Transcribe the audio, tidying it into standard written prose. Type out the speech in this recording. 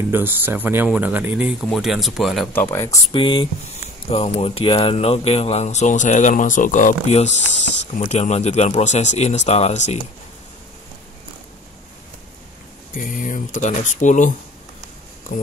Windows 7 nya menggunakan ini, kemudian sebuah laptop XP, kemudian oke, langsung saya akan masuk ke BIOS, kemudian melanjutkan proses instalasi. Oke, tekan F10.